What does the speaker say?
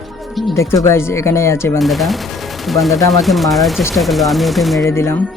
দেখছো গাইজ, এখানেই আছে বান্দাটা। বান্দাটা আমাকে মারার চেষ্টা করলো, আমি ওকে মেরে দিলাম।